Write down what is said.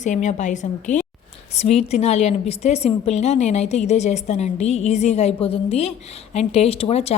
సేమియా పాయసంకి. స్వీట్ తినాలి అనిపిస్తే సింపుల్గా నేనైతే ఇదే చేస్తానండి. ఈజీగా అయిపోతుంది అండ్ టేస్ట్ కూడా.